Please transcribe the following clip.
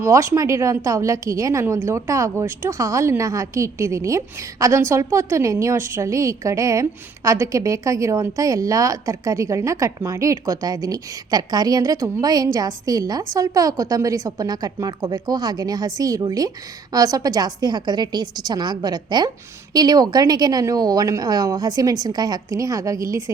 Wash ಮಾಡಿರೋಂಥ ಅವಲಕ್ಕಿಗೆ ನಾನು ಒಂದು ಲೋಟ ಆಗುವಷ್ಟು ಹಾಲನ್ನು ಹಾಕಿ ಇಟ್ಟಿದ್ದೀನಿ. ಅದೊಂದು ಸ್ವಲ್ಪ ಹೊತ್ತು ನೆನೆಯೋ ಅಷ್ಟರಲ್ಲಿ ಈ ಕಡೆ ಅದಕ್ಕೆ ಬೇಕಾಗಿರೋವಂಥ ಎಲ್ಲ ತರಕಾರಿಗಳನ್ನ ಕಟ್ ಮಾಡಿ ಇಟ್ಕೋತಾ ಇದ್ದೀನಿ. ತರಕಾರಿ ಅಂದರೆ ತುಂಬ ಏನು ಜಾಸ್ತಿ ಇಲ್ಲ, ಸ್ವಲ್ಪ ಕೊತ್ತಂಬರಿ ಸೊಪ್ಪನ್ನು ಕಟ್ ಮಾಡ್ಕೋಬೇಕು. ಹಾಗೆಯೇ ಹಸಿ ಈರುಳ್ಳಿ ಸ್ವಲ್ಪ ಜಾಸ್ತಿ ಹಾಕಿದ್ರೆ ಟೇಸ್ಟ್ ಚೆನ್ನಾಗಿ ಬರುತ್ತೆ. ಇಲ್ಲಿ ಒಗ್ಗರಣೆಗೆ ನಾನು ಹಸಿಮೆಣಸಿನ್ಕಾಯಿ ಹಾಕ್ತೀನಿ, ಹಾಗಾಗಿ ಇಲ್ಲಿ.